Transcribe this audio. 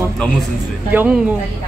너무 순수해. 영무.